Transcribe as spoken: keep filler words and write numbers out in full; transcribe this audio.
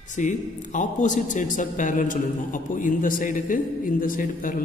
See, opposite sides are பேரலல்னு சொல்லியிருக்கோம். அப்போது இந்த சைடுக்கு இந்த சைடு பேரலல்.